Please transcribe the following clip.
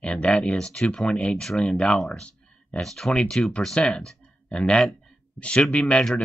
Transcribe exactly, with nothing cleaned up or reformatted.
And that is two point eight trillion dollars. That's twenty-two percent. And that should be measured.